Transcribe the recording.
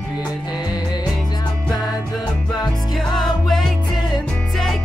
It hangs out by the boxcar waiting. Take